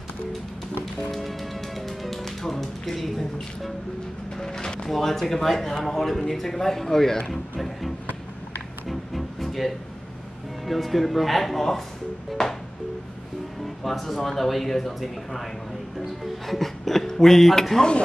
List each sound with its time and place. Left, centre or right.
1.1 s music: centre
2.2 s tap: centre
2.6 s speech: centre
4.5 s speech: left
4.8 s speech: centre
7.5 s speech: centre
8.8 s music: centre
10.6 s speech: centre
12.4 s speech: centre
13.8 s speech: centre